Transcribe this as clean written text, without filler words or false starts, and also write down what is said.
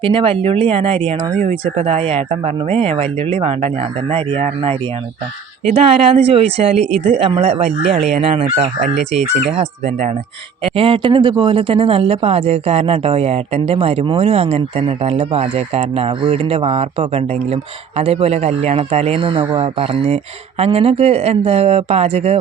പിന്നെ വല്യുള്ളി ഞാൻ അരിയണമെന്ന് ചോദിച്ചപ്പോൾ അതാ ഏട്ടൻ പറഞ്ഞു, വല്യുള്ളി വേണ്ട, ഞാൻ തന്നെ അരിയാറിന അരിയാണ് കേട്ടോ. ഇതാരാന്ന് ചോദിച്ചാൽ ഇത് നമ്മളെ വലിയ അളിയനാണ് കേട്ടോ. വലിയ ചേച്ചീന്റെ ഹസ്ബൻഡാണ്. ഏട്ടൻ ഇതുപോലെ തന്നെ നല്ല പാചകക്കാരനാട്ടോ. ഏട്ടന്റെ മരുമോനും അങ്ങനെ തന്നെ കേട്ടോ, നല്ല പാചകക്കാരനാണ്. വീടിന്റെ വാർപ്പൊക്കെ ഉണ്ടെങ്കിലും അതേപോലെ കല്യാണത്തലേന്നൊക്കെ പറഞ്ഞ് അങ്ങനെയൊക്കെ എന്താ പാചക.